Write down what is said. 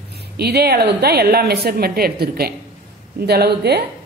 இதே அளவுக்கு தான் எல்லா மெஷர்மெண்ட்டும் எடுத்திருக்கேன். இந்த அளவுக்கு.